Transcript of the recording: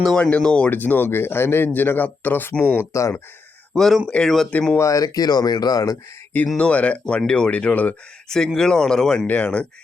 വണ്ടി ഒന്ന് ഓടിച്ച് നോക്ക്, അതിന്റെ എഞ്ചിനൊക്കെ അത്ര സ്മൂത്താണ്. വെറും 73,000 കിലോമീറ്ററാണ് ഇന്ന് വരെ വണ്ടി ഓടിയിട്ടുള്ളത്. സിംഗിൾ ഓണർ വണ്ടിയാണ്.